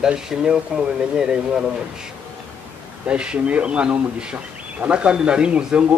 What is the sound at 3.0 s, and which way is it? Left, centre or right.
Speech, centre.